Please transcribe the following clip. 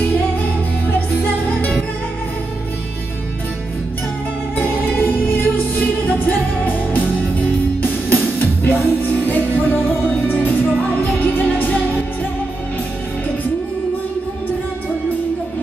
Per sempre e uscire da te. Quanti bei colori dentro agli occhi della gente che tu hai incontrato lungo.